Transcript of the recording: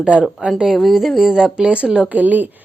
ఉంటారు. అంటే వివిధ వివిధ ప్లేసుల్లోకి వెళ్ళి.